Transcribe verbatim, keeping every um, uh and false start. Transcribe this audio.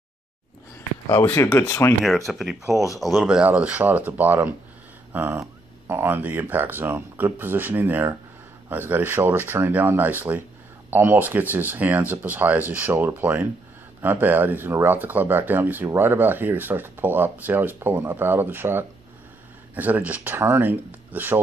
Uh, we see a good swing here, except that he pulls a little bit out of the shot at the bottom uh, on the impact zone. Good positioning there. Uh, he's got his shoulders turning down nicely. Almost gets his hands up as high as his shoulder plane. Not bad. He's gonna route the club back down. You see right about here, he starts to pull up. See how he's pulling up out of the shot? Instead of just turning the shoulder.